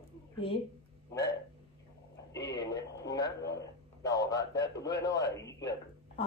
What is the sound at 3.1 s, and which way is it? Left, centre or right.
A man's voice, centre.